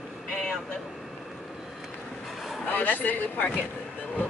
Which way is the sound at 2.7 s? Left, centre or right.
Left.